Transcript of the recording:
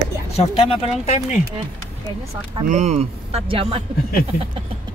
Short time apa long time nih? Kayaknya short time deh. 4 jaman.